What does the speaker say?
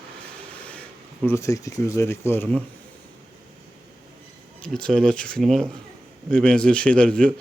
Burada teknik özellik var mı? İthalatçı firma ve benzeri şeyler diyor.